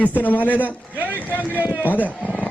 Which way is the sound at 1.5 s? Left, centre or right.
Right.